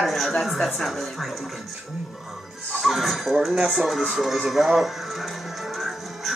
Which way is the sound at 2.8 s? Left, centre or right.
Centre.